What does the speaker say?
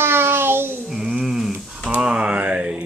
Pie.